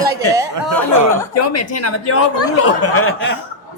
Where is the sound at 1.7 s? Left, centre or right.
Left.